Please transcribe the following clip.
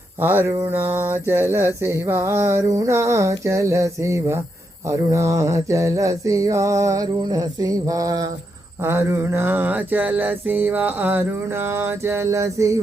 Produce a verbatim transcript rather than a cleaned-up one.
Arunachal Shiva Arunachal Shiva Arunachal Shiva Aruna Shiva Arunachal Shiva Arunachal Shiva.